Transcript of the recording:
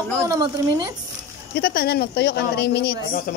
Ano naman 3 minutes? Kita tanan magtuyok ang 3 minutes.